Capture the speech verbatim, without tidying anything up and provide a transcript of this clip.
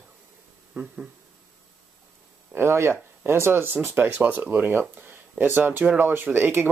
Mm-hmm. And oh yeah, and so some specs while it's loading up. It's um two hundred dollars for the eight gigabyte.